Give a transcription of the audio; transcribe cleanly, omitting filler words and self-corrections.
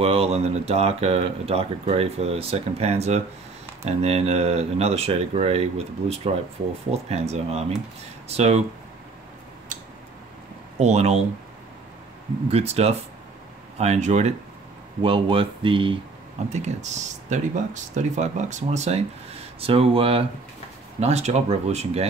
Well, and then a darker gray for the 2nd Panzer, and then another shade of gray with a blue stripe for 4th Panzer Army. So, all in all, good stuff. I enjoyed it. Well worth the, I'm thinking it's 30 bucks, 35 bucks, I want to say. So, nice job, Revolution Games.